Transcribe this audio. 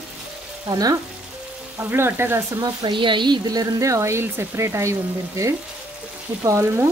ஆனால் அவ்வளோ அட்டகாசமாக ஃப்ரை ஆகி இதிலிருந்தே ஆயில் செப்பரேட் ஆகி வந்திருக்கு. இப்போ ஆல்மோஸ்ட்.